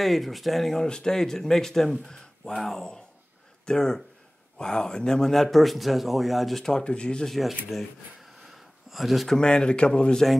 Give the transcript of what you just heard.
Or standing on a stage, it makes them, wow, they're, wow. And then when that person says, oh yeah, I just talked to Jesus yesterday. I just commanded a couple of his angels.